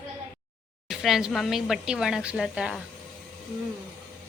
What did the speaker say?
Friends, ಮಮ್ಮಿಗೆ ಬಟ್ಟಿ ಒಣಗ್ಸ್ಲತ್ತಾಳ.